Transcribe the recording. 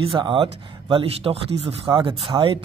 Dieser Art, weil ich doch diese Frage Zeit,